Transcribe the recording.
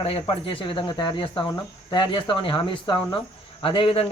ఏర్పాటు చేసే విధంగా తయారు చేస్తూ ఉన్నాం, తయారు చేస్తామని హామీ ఇస్తూ ఉన్నాం. అదేవిధంగా.